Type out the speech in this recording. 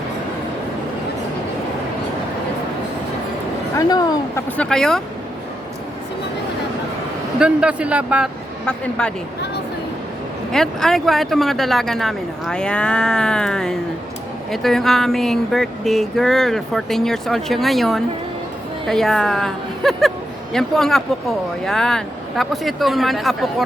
Ano, tapos na kayo? Si Mami wala pa. Doon daw sila Bath and Body. Ah, okay. Ay, ito mga dalaga namin. Ayan. Ito yung aming birthday girl. 14 years old siya ngayon. Kaya, yan po ang apo ko. Ayan. Tapos ito naman apo ko.